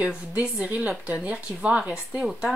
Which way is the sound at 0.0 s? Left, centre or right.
Right.